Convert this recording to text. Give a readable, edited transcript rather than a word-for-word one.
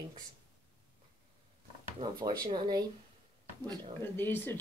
Unfortunately. What, are these the